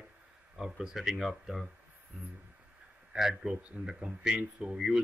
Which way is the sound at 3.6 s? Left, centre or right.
Right.